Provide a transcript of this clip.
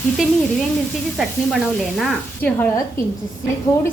इथे मी हिरव्या मिरचीची चटणी बनवली आहे ना, जी हळद किंचित आणि थोडी.